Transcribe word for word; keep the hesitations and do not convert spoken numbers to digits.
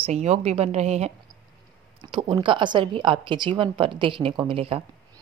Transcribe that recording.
संयोग भी बन रहे हैं, तो उनका असर भी आपके जीवन पर देखने को मिलेगा।